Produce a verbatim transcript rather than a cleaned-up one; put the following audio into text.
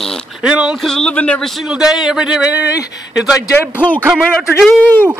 You know, because I'm living every single day, every day, every day. It's like Deadpool coming after you!